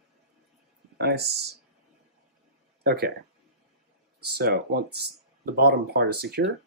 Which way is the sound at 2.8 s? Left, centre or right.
Right.